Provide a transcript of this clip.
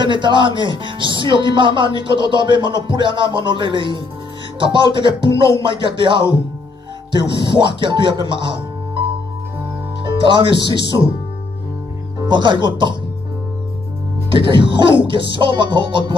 Ne talange, sio ki māmani kotokotoa pē mo hono puleʻanga mo hono lelei. Kapau te ke punou mai kiate au, te u foaki atu ia pē maʻau. Talaange ʻe Sīsū, vakai kuo tohi, ke ke hū kia Sihova ko ho ʻOtua.